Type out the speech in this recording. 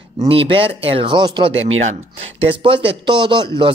Ni ver el rostro de Mirán. Después de todo, los